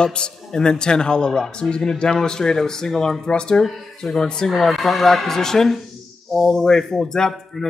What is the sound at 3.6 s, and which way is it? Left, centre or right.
Speech, centre.